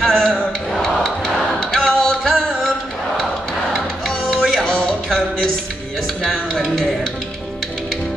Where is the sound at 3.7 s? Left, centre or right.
Centre.